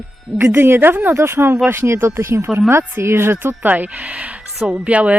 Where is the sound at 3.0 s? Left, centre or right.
Right.